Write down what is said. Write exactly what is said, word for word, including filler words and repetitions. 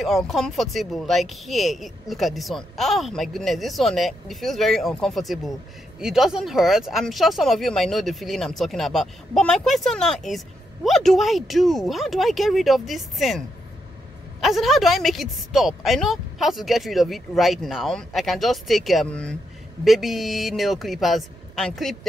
Uncomfortable. Like here, it, look at this one. Oh my goodness, this one, eh, it feels very uncomfortable. It doesn't hurt. I'm sure some of you might know the feeling I'm talking about. But my question now is, what do I do? How do I get rid of this thing? I said, how do I make it stop? I know how to get rid of it right now. I can just take um baby nail clippers and clip.